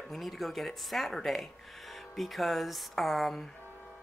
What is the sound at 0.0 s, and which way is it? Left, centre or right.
Speech, centre.